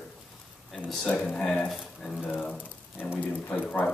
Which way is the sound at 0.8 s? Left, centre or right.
Centre.